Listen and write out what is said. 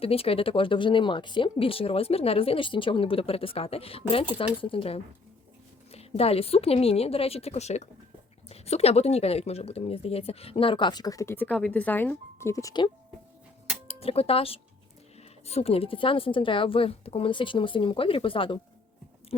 Спідничка йде також довжини максі, більший розмір, на резиночці, нічого не буде перетискати. Бренд Tiziana Sant'Andrea. Далі сукня міні, до речі, трикошик. Сукня або туніка навіть може бути, мені здається. На рукавчиках такий цікавий дизайн, квіточки, трикотаж. Сукня від Tiziana Sant'Andrea в такому насиченому синьому кольорі позаду.